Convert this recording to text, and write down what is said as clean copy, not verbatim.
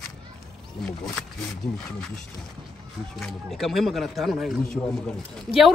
N'umugabo ufite ibintu by'imikino byinshi cyane. Wishyura mugabo. Reka muhe 500 nawe. Wishyura mugabo. Njyewe.